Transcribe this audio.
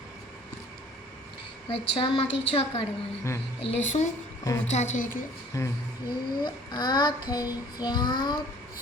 હવે 6માંથી 6 કાઢવાના. એટલે શું ઓછા છે એટલે એ આ થઈ ગયા.